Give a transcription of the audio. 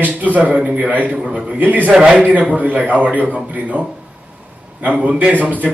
ಎಷ್ಟು ಸರ್ ನಿಮಗೆ ರಾಯಲ್ಟಿ ಕೊಡಬೇಕು? ಎಲ್ಲಿ ಸರ್ ರಾಯಲ್ಟಿನೇ ಕೊಡೋದಿಲ್ಲ ಯಾವ ಆಡಿಯೋ ಕಂಪ್ನಿನೂ. ನಮ್ಗೆ ಒಂದೇ ಸಂಸ್ಥೆ.